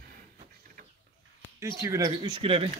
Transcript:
2 güne bir, 3 güne bir.